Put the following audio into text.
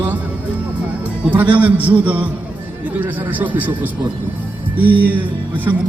Uprawiałem judo І дуже хорошо пішов по спорту. I osiągnąłem.